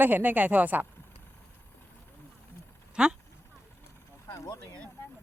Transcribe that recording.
แล้วเห็นได้ไงโทรศัพท์ ฮะ ข้างรถยังไง